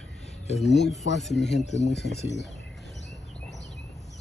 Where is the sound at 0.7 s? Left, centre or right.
Left.